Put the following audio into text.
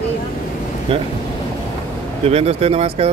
¿Y vende usted nomás cada